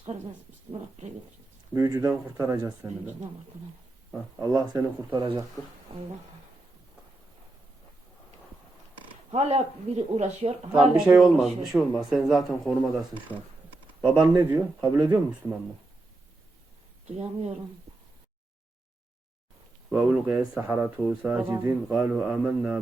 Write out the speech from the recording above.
Çıkaracağız, Müslüman olarak buraya getireceğiz. Büyücüden kurtaracağız seni de. Büyücüden kurtaralım. Ha, Allah seni kurtaracaktır. Allah. Hala biri uğraşıyor. Hala Tamam, bir şey olmaz, uğraşıyor. Bir şey olmaz. Sen zaten korumadasın şu an. Baban ne diyor? Kabul ediyor mu Müslümanlığı? Duyamıyorum. Ve ulqiye saharatu sacidin qalu amanna.